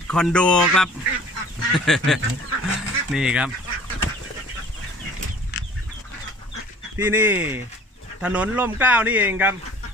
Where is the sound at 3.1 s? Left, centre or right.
Centre.